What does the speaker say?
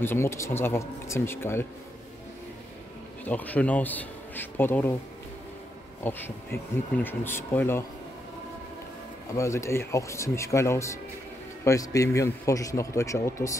Unser Motorsound ist einfach ziemlich geil. Sieht auch schön aus. Sportauto. Auch schon hinten ein schöner Spoiler. Aber sieht echt auch ziemlich geil aus. Ich weiß, BMW und Porsche sind auch deutsche Autos.